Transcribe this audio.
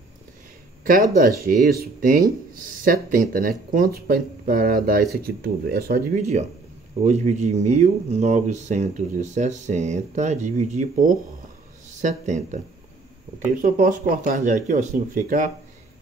Cada gesso tem 70, né? Quantos para dar esse aqui tudo? É só dividir, ó. Eu vou dividir 1960, dividir por 70. Ok? Só posso cortar já aqui, ó, simplificar.